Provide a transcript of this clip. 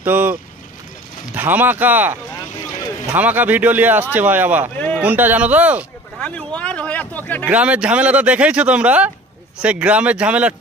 তো ধামাকা ধামাকা ভিডিও নিয়ে আসছে ভাই আবার। কোনটা জানো তো? গ্রামের ঝামেলা তো দেখেইছো তোমরা, সে গ্রামের ঝামেলা।